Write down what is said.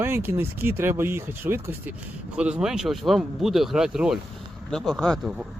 Маленькі, низькі, треба їхати швидкості, ходозменшувач вам буде грати роль. Набагато.